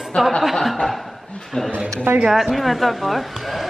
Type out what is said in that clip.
Stoppen. Dat gaat niet met dat bord.